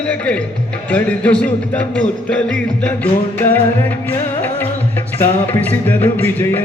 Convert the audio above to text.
ಕಡಿದು ಸುತ್ತಮುತ್ತಲಿದ್ದ ಗೊಂಡಾರಣ್ಯ ಸ್ಥಾಪಿಸಿದರು ವಿಜಯ.